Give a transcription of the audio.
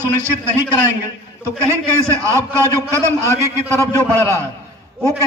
सुनिश्चित नहीं कराएंगे तो कहीं कहीं से आपका जो कदम आगे की तरफ जो बढ़ रहा है वो।